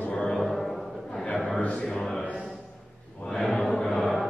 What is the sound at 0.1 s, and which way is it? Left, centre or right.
Music, centre.